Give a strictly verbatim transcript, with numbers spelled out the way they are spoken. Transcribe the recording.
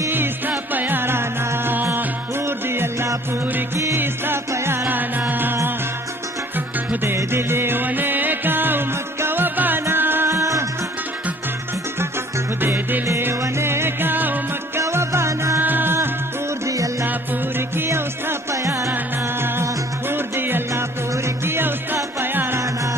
ستا په یارانا، اور دی الله پورې کی ستا په یارانا۔ خدای دې لیونی کا او مکه وبانا، خدای دې لیونی کا او مکه وبانا، اور دی الله پورې کی او ستا په یارانا، اور دی الله پورې کی او ستا په یارانا۔